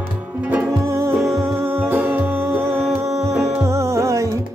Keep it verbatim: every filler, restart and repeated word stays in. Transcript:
Ay.